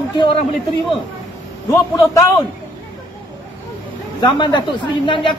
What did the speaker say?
Mungkin orang boleh terima. 20 tahun. Zaman Datuk Seri Nan.